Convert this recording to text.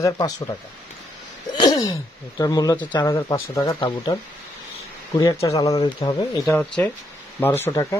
500 টাকা। এটার মূল্য হচ্ছে 4500 টাকা তাঁবুটার। কুরিয়ার চার্জ আলাদা দিতে হবে। এটা হচ্ছে 1200 টাকা।